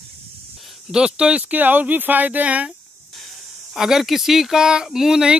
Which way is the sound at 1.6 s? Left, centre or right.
Right.